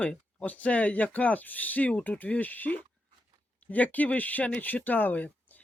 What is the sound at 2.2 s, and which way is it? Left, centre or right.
Speech, left.